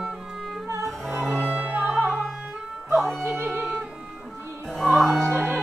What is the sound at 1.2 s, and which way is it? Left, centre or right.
Music, right.